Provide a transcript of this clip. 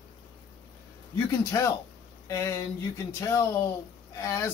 You can tell, and you can tell as